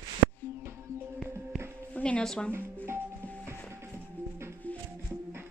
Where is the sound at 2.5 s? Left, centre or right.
Right.